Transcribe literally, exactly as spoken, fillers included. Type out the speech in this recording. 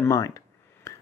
In mind.